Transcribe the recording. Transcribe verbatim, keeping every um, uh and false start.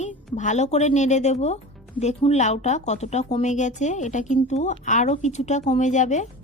ভালো করে নেড়ে দেব। দেখুন লাউটা কতটা কমে গেছে, এটা কিন্তু আরও কিছুটা কমে যাবে।